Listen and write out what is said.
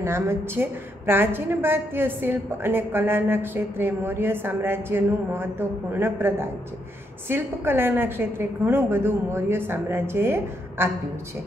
નામ જ છે. પ્રાચીન ભારતીય શિલ્પ અને કલાના ક્ષેત્રે મૌર્ય સામ્રાજ્યનું મહત્વપૂર્ણ પ્રદાન છે. શિલ્પકલાના ક્ષેત્રે ઘણું બધું મૌર્ય સામ્રાજ્યએ આપ્યું છે.